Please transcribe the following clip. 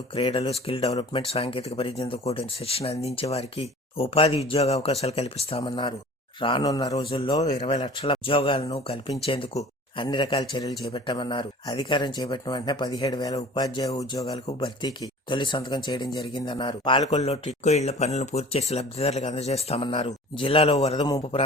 క్రీడలు, skill development, సాంకేతిక పరిజ్ఞానంతో కూడిన శిక్షణ అందించే వారికి ఉపాధి ఉద్యోగ అవకాశాలు కల్పిస్తామన్నారు. రానున్న రోజుల్లో 20 లక్షల ఉద్యోగాలను కల్పించేందుకు అన్ని రకాల చర్యలు చేపట్టామన్నారు. అధికారం చేపట్టిన వెంటనే 17,000 ఉపాధ్యాయ ఉద్యోగాలకు భర్తీకి తొలి సంతకం చేయడం జరిగిందన్నారు. పాలకొల్లులో టిడ్కో ఇళ్ల పనులను పూర్తి చేసి లబ్ధిదారులకు అందజేస్తామన్నారు. జిల్లాలో వరద ముంపు.